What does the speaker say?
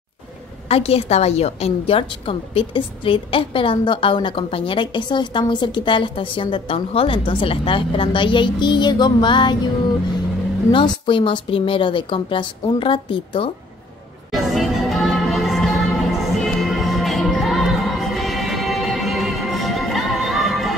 Aquí estaba yo en George con Pitt Street esperando a una compañera. Eso está muy cerquita de la estación de Town Hall, entonces la estaba esperando ahí. Y aquí llegó Mayu. Nos fuimos primero de compras un ratito.